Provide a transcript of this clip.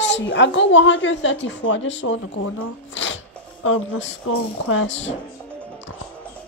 See, I got 134. I just saw in the corner. Let's go on quest.